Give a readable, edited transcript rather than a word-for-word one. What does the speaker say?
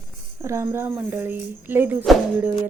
राम राम मंडळी, लई दिवसांनी व्हिडिओ येत.